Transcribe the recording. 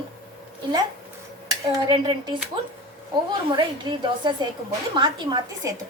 இல்லை 2 2 டீஸ்பூன் ஒவ்வொரு முறை இட்லி தோசை சேர்க்கும்போது மாற்றி மாற்றி சேர்த்துக்கணும்.